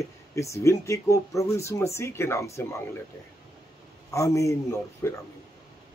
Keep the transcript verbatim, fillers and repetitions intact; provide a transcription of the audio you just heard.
इस विनती को प्रभु यीशु मसीह के नाम से मांग लेते हैं, आमीन और फिर आमीन।